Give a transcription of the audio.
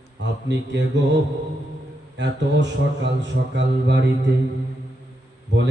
আপনি কে গো এত সকাল সকাল বাড়িতে? বলে।